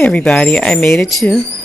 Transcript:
Everybody, I made it to